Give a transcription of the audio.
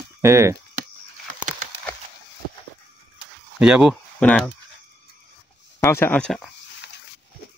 Ê. Ya bu, bơ nai. Au sa, au sa.